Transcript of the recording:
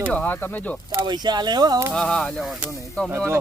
જો, હા, તમે જો. આ પૈસા આલે હો. હા, લે, વાંધો નહીં તો અમે. જો.